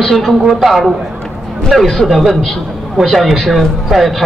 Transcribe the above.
心中国大陆类似的问题，我想也是在台。